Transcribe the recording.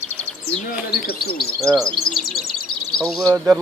هذيك السوق. او دار.